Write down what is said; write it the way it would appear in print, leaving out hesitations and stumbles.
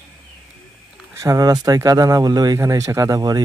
সারা রাস্তায় কাদা না বললেও এখানে এসে কাদা ভরে।